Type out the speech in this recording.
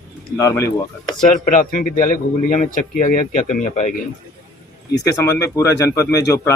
Normally हुआ करता। Sir, प्राथमिक विद्यालय घुघुलिया में चेक किया गया, क्या कमियां पाई गई? इसके संबंध में पूरा जनपद में जो